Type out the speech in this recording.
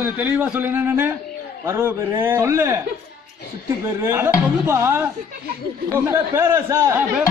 கொஞ்சம் தெளிவா சொல்லு, என்னன்னு பருவ பேரு சொல்லு, சுத்து பேரு, அத சொல்லுப்பா. பேரா சார்?